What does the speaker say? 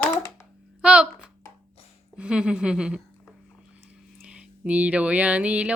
Hop. Niloya.